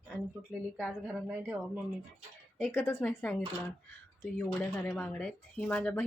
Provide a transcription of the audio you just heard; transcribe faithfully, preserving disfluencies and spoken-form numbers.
आणि फुटलेली काच घरात नाही ठेवा, मम्मी ऐकतच नाही सांगितलं. तर एवढ्या साऱ्या बांगड्या आहेत. ही माझ्या बहीण.